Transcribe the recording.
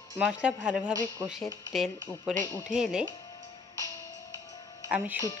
মশলা ভালোভাবে কষে তেল উপরে উঠে এলে আমি শুটকি।